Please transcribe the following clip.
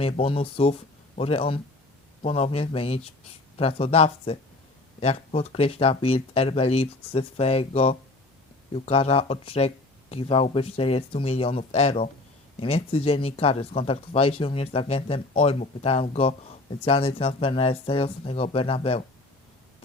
Bonusów może on ponownie zmienić pracodawcę. Jak podkreśla Bild, RB Lipsk za swojego piłkarza oczekiwałby 40 milionów euro. Niemieccy dziennikarze skontaktowali się również z agentem Olmo, pytając go o potencjalny transfer na Estadio Santiago Bernabeu.